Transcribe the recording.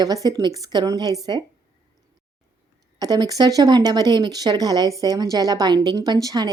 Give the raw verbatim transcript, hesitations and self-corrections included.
व्यवस्थित मिक्स करून घ्यायचं आहे. आता मिक्सरच्या भांड्यामध्ये हे मिक्सचर घालायचं आहे, म्हणजे याला बाइंडिंग पण छान.